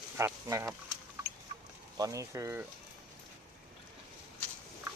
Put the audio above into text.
อัดนะครับ ตอนนี้คือ